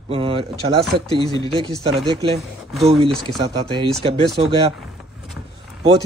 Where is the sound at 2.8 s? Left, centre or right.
Right.